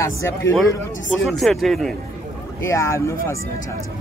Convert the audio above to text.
Siyaphelela ukuthi Usuthethe yini wena? Ya, nofazi ngathatha.